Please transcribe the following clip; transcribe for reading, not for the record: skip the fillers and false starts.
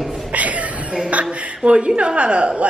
Well, you know how to.